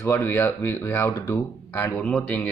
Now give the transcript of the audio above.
What we have to do. And one more thing.